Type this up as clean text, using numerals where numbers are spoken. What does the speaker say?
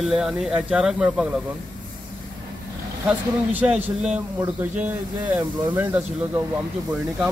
आनी HRाक मेळपाक लागून खास करून विशय आशिल्ले मडकयचे जे एम्प्लॉयमेंट आशिल्लो, जो आमच्यो भयणी काम.